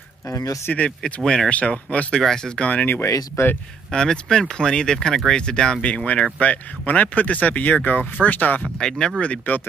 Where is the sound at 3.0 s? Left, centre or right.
Left.